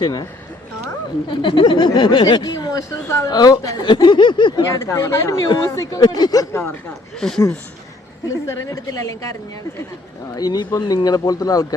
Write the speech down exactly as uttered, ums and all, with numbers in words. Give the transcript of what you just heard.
എനിക്ക് ഇമോഷണൽ സാധനം ഇഷ്ടമാണ്. ഇനി അടുത്ത മ്യൂസിക്കും ഗ്ലിസറിൻ എടുത്തില്ല, അല്ലെങ്കിൽ കരഞ്ഞ. ഇനിയിപ്പം നിങ്ങളെ പോലത്തെ ആൾക്കാർ.